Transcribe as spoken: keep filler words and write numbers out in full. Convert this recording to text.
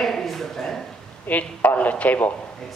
Is the pen? It's on the table.